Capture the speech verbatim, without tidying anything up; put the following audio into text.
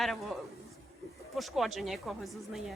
Дерево пошкодження якогось зазнає.